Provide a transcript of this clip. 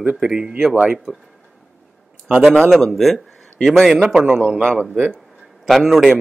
பெரிய வாய்ப்பு. அதனால வந்து இவன் என்ன பண்ணணும்னா வந்து தன்னுடைய